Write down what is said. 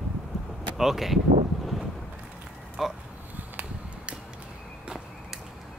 Okay. Oh.